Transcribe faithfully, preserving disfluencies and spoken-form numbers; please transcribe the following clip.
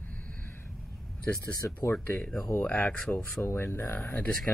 just to support the, the whole axle. So when uh, I disconnect